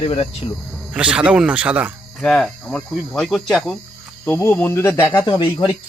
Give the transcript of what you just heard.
বেড়াচ্ছিল। একটা সাদা ওড়না, সাদা। হ্যাঁ, আমার খুবই ভয় করছে এখন, তবুও বন্ধুদের দেখাতে হবে এই ঘরে।